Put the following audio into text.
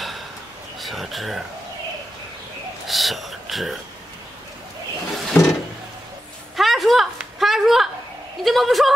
小智，小智。他叔，他叔，你怎么不说？